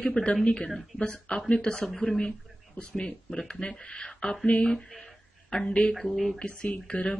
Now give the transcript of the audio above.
के ऊपर दम नहीं करना, बस आपने तसव्वुर में उसमें रखना है। आपने अंडे को किसी गरम।